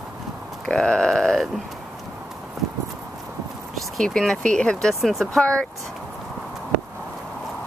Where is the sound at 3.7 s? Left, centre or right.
Centre.